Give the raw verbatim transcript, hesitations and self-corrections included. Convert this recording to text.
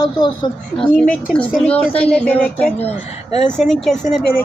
Razı olsun. Nimetim Kız bu yoğurttan senin kesene ye, bereket. yoğurttan yoğurt. Ee, senin kesene bereket.